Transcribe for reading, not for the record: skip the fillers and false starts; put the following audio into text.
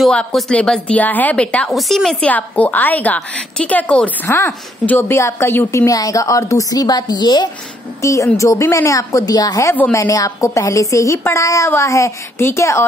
जो आपको सिलेबस दिया है बेटा उसी में से आपको आएगा, ठीक है, कोर्स, हाँ, जो भी आपका यूटी में आएगा। और दूसरी बात ये कि जो भी मैंने आपको दिया है वो मैंने आपको पहले से ही पढ़ाया हुआ है, ठीक है। और।